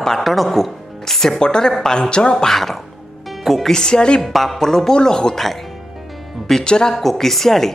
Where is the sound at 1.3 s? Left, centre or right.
Left.